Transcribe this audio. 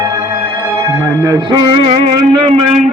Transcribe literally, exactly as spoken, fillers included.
మనసున్న.